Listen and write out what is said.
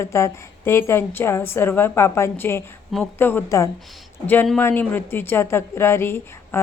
करतात ते त्यांच्या सर्व पापांचे मुक्त होतात. जन्म आणि मृत्यूच्या तक्रारी.